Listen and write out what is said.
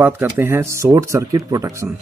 बात करते हैं short circuit protection.